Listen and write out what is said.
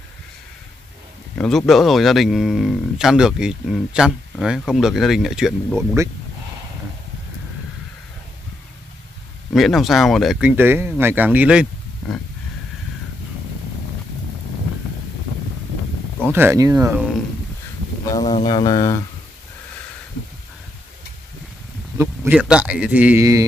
Giúp đỡ rồi gia đình chăn được thì chăn, đấy, không được thì gia đình lại chuyển đổi mục đích. Miễn làm sao mà để kinh tế ngày càng đi lên. Đấy. Có thể như là lúc hiện tại thì.